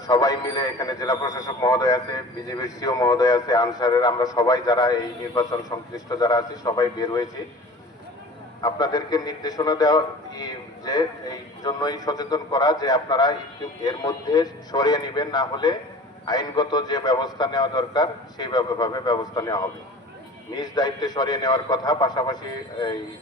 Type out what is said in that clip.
সবাই মিলে এখানে জেলা প্রশাসক মহোদয় আছে, বিজিবির সিও মহোদয় আছে, আনসারের, আমরা সবাই যারা এই নির্বাচন সংশ্লিষ্ট যারা আছি সবাই বের হয়েছি। আপনাদেরকে নির্দেশনা দেওয়া যে এই জন্যই সচেতন করা যে আপনারা এর মধ্যে সরিয়ে নেবেন, না হলে আইনগত যে ব্যবস্থা নেওয়া দরকার সেইভাবে ব্যবস্থা নেওয়া হবে। নিজ দায়িত্বে সরিয়ে নেওয়ার কথা, পাশাপাশি এই।